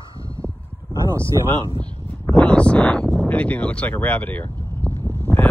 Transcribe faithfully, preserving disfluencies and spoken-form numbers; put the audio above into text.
I don't see a mountain. I don't see anything that looks like a rabbit ear.